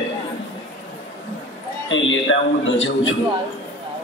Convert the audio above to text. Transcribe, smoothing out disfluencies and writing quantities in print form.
કંઈ લેતા હું દજઉં છું.